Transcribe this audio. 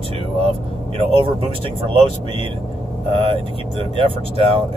to of, you know, overboosting for low speed and to keep the efforts down,